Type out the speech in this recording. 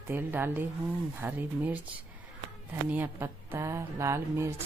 तेल डाली हूँ, हरी मिर्च, धनिया पत्ता, लाल मिर्च।